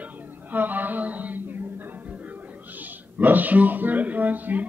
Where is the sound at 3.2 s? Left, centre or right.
Right.